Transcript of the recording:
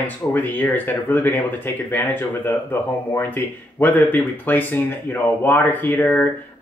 Over the years that have really been able to take advantage over the home warranty, whether it be replacing, you know, a water heater,